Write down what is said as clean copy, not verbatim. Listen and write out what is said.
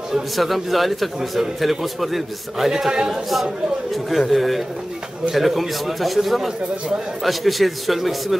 Biz zaten biz aile takımıyız. Yani. Telekomspor değil biz. Aile takımıyız biz. Çünkü Telekom ismi taşıyoruz ama başka şey söylemek istemiyorum.